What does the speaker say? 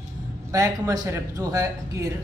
Back में सिर्फ जो है घेर।